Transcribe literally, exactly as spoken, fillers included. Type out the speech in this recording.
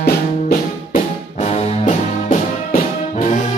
(no speech)